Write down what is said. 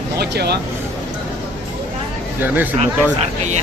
Noche va. Llenísimo todo.